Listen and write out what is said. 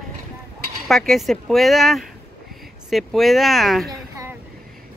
Para que se pueda.